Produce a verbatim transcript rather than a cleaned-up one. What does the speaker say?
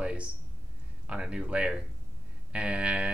Place on a new layer. And